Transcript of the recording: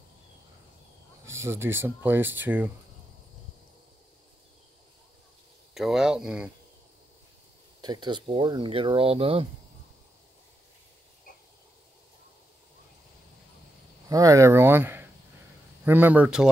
This is a decent place to go out and take this board and get her all done. All right, everyone. Remember to